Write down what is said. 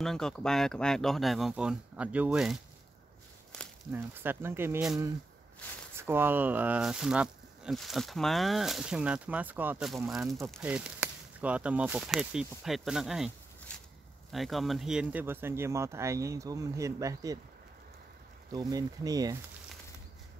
ហ្នឹងក៏ក្បែរក្បែរដុះដែរបងប្អូនអត់យូរទេណា។ ផ្សិតហ្នឹងគេមានស្គាល់សម្រាប់អាត្មាខ្ញុំណាអាត្មាស្គាល់តែប្រហែលប្រភេទស្គាល់តែមកប្រភេទពីរប្រភេទប៉ុណ្ណឹងឯងហើយក៏មិនហ៊ានទេបើសិនជាមកតែឯងឯងព្រោះមិនហ៊ានបេះទៀតទោះមានគ្នា។